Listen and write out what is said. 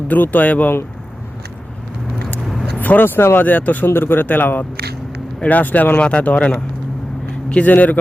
দ্রুত এবং ফরজ নামাজে এত সুন্দর করে তেলাওয়াত, এটা আসলে আমার মাথায় ধরে না, কি জন্য এরকম।